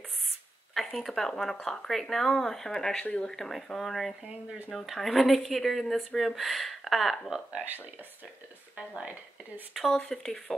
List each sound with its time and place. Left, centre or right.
0.7 s speech: centre
3.0 s speech: left
3.3 s speech: centre
7.5 s speech: right
9.9 s speech: centre